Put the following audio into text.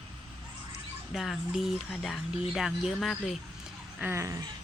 ด่างดีค่ะ ด่างดี ด่างเยอะมากเลย